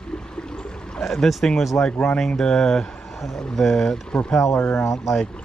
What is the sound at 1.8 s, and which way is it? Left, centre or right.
Speech, left.